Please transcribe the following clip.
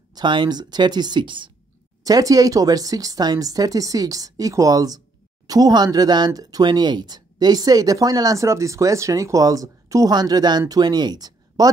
times 36. 38 over 6 times 36 equals 228. They say the final answer of this question equals 228. But